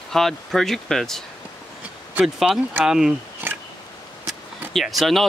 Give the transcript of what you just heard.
Hard project, but it's good fun. Yeah, so not